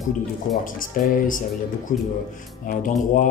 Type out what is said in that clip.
De coworking space, il y a beaucoup d'endroits.